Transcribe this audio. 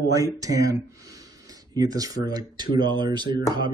Light tan. You get this for like $2 at your hobby.